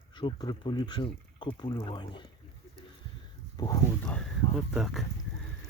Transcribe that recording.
Що при поліпшеному копулюванні. Походу. Отак.